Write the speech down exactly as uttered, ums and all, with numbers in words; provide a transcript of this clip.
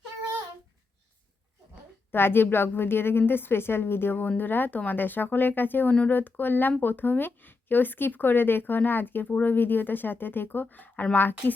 তো আজকের ব্লগ ভিডিওতে কিন্তু স্পেশাল ভিডিও বন্ধুরা, তোমাদের সকলের কাছে অনুরোধ করলাম প্রথমে কেউ স্কিপ করে দেখো না, আজকে পুরো ভিডিওটার সাথে থেকো। আর মা কি।